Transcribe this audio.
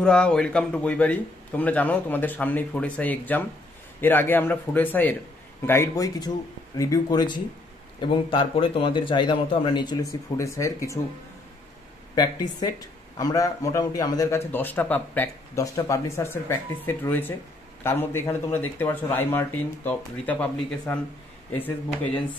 বন্ধুরা, welcome to Boibari. তোমরা জানো তোমাদের সামনেই food SI exam. এর আগে আমরা ফুড এসআইয়ের গাইড বই কিছু রিভিউ করেছি এবং তারপরে তোমাদের চাহিদা মতো আমরা নিয়ে চলেছি ফুড এসআইয়ের কিছু প্র্যাকটিস সেট। আমরা মোটামুটি আমাদের কাছে 10টা পাবলিশার্সের প্র্যাকটিস সেট রয়েছে। তার মধ্যে এখানে তোমরা দেখতে পাচ্ছ রায় Martin, Rita publication, SS book agency.